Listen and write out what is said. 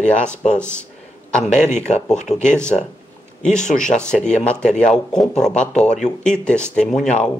Aspas, América Portuguesa. Isso já seria material comprobatório e testemunhal.